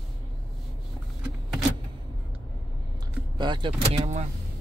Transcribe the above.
Backup camera.